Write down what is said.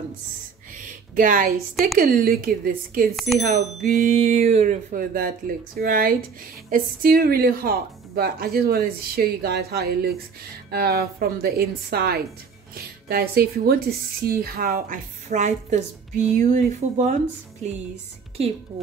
Guys, take a look at this. You can see how beautiful that looks, right? It's still really hot, but I just wanted to show you guys how it looks from the inside. Guys, so if you want to see how I fried those beautiful buns, please keep watching.